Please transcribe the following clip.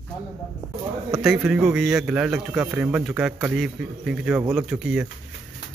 पत्ते की फिलिंग हो गई है, ग्लैड लग चुका है, फ्रेम बन चुका है, कली पिंक जो है वो लग चुकी है।